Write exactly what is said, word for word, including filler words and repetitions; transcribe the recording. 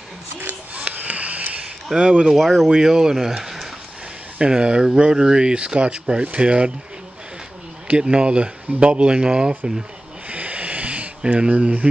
Uh, with a wire wheel and a and a rotary Scotch-Brite pad, getting all the bubbling off and and.